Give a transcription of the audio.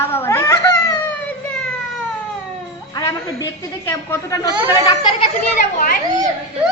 বাবা, আর আমাকে দেখতে দেখতে কতটা নড়ছে, তাহলে ডাক্তারের কাছে নিয়ে যাবো, আয়।